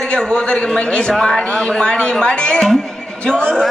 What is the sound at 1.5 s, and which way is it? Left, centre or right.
Speech, centre.